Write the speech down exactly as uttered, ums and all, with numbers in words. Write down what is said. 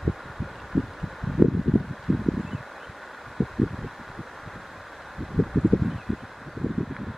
(no speech)